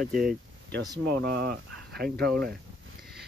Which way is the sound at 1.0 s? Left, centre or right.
Right.